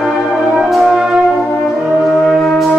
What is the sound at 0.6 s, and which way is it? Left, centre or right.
Music, centre.